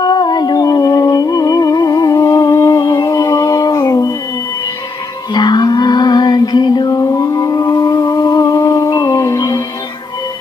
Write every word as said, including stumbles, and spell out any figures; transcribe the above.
লাগলো।